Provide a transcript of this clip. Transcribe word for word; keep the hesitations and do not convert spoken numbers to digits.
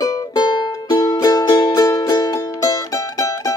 (no speech)